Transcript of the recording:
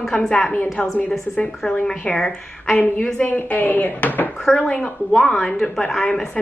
Comes at me and tells me this isn't curling my hair. I am using a curling wand, but I'm essentially